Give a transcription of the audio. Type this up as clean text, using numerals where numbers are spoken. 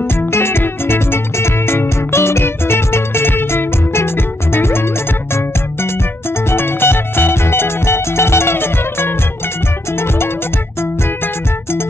(no speech)